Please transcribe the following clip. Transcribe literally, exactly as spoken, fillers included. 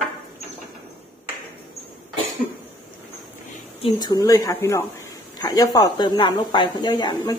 กินฉุนเลยค่ะพี่น้องค่ะอย่าฝ่าเติมน้ำลงไปเพราะอย่าอย่างมัน